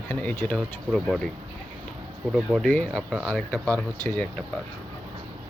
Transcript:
এখানে এই যেটা হচ্ছে পুরো বডি, পুরো বডি আপনার আরেকটা পার হচ্ছে যে একটা পার।